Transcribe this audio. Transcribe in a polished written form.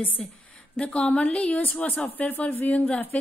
The commonly used for software for viewing graphics.